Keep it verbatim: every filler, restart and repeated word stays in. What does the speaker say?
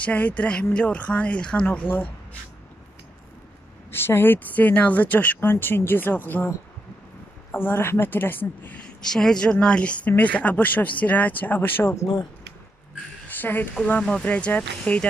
Şəhid Rəhimli Orxan İlxanoğlu. Şəhid Zeynallı Coşqun Çingizoğlu. Allah rəhmət eləsin. Şəhid jurnalistimiz Abışov Sirac Abışoğlu. Şəhid Qulamov Rəcəb Heydər.